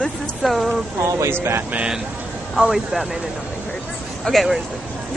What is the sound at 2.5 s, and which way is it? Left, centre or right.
Speech, centre.